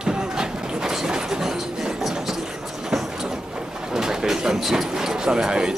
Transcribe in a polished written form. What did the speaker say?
Die op dezelfde wijze werkt als de rem van de auto. 这还可以上去，上面还有一。